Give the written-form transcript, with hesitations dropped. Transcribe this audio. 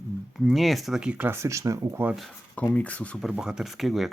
Nie jest to taki klasyczny układ komiksu superbohaterskiego, jak